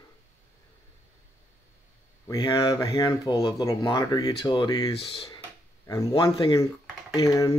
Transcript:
We have a handful of little monitor utilities, and one thing in